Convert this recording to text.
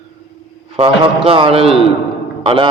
ஃபஹக்க அலா.